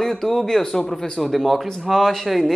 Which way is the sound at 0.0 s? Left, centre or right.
Centre.